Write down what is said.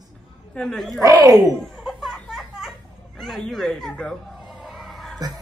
I know you. Oh! I know you ready to go.